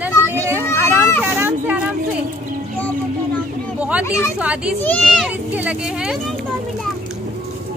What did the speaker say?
आनंद ले रहे हैं। आराम से आराम से आराम से। बहुत ही स्वादिष्ट बेर इसके लगे हैं।